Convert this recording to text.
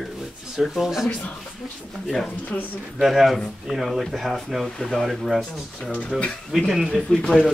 Like circles. Yeah, that have, you know, like the half note, the dotted rest. So those we can, if we play those.